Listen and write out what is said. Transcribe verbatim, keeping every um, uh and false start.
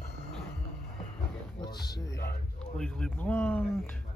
Let's see. Legally Blonde.